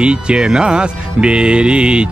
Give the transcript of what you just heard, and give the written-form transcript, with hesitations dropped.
Нас, берите.